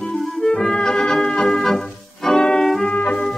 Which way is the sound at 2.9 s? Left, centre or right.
Left.